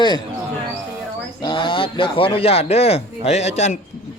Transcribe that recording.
ย เดี๋ยวขออนุญาตเด้อ ให้อาจารย์